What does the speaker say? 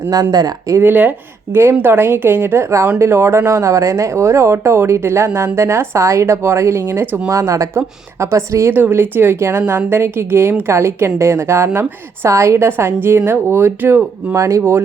നന്ദന. ഇതിൽ ഗെയിം തുടങ്ങിക്കഴിഞ്ഞിട്ട് റൗണ്ടിൽ ഓടണമെന്നാണ് പറയുന്നത്. ഒരു ഓട്ടം ഓടിയിട്ടില്ല. നന്ദന സായിയുടെ പുറകിൽ ഇങ്ങനെ ചുമ്മാ നടക്കും. അപ്പോൾ ശ്രീതു വിളിച്ച് ചോദിക്കുകയാണ് നന്ദനയ്ക്ക് ഗെയിം കളിക്കണ്ടേന്ന്. കാരണം സായിയുടെ സഞ്ചിയിൽ നിന്ന് ഒരു മണി പോലും.